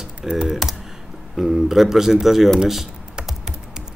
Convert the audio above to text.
representaciones.